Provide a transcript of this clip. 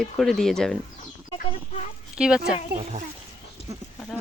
করে দিয়ে যাবেন। কি বাচ্চা?